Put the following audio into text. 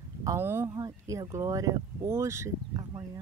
A honra e a glória hoje, amanhã.